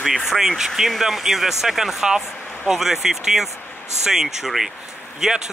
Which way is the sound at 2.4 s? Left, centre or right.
Left.